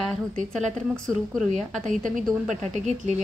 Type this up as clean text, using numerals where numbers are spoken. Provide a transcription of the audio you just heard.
तयार होते. चला तर मग सुरू करूया. आता इथं मी 2 बटाटे घेतलेले.